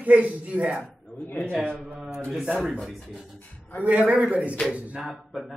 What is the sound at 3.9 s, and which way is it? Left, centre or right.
Speech, right.